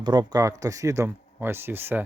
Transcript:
Обробка актофітом, ось і все.